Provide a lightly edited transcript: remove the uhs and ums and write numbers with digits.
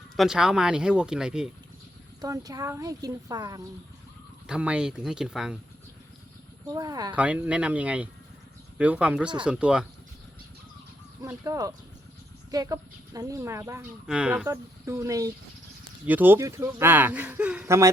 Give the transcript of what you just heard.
ตอนเช้ามานี่ให้วัวกินอะไรพี่ ตอนเช้าให้กินฟาง ทำไมถึงให้กินฟาง เพราะว่า เขาแนะนำยังไง หรือความรู้สึกส่วนตัว มันก็แกก็นั่นนี่มาบ้าง เราก็ดูใน YouTube YouTube บ้าง ทำไม